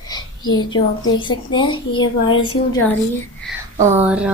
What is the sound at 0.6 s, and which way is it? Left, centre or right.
A woman's voice, centre.